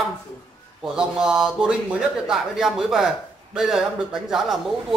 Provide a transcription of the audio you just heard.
Của dòng Touring mới nhất hiện tại bên em mới về. Đây là em được đánh giá là mẫu.